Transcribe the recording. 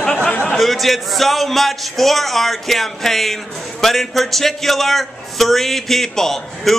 Who did so much for our campaign, but in particular, three people who